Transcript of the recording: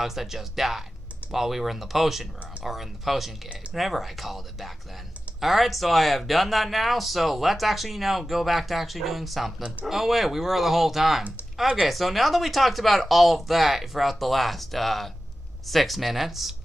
That just died while we were in the potion room, or in the potion cave, whatever I called it back then. Alright, so I have done that now, so let's actually, you know, go back to actually doing something. Oh wait, we were the whole time. Okay, so now that we talked about all of that throughout the last, 6 minutes.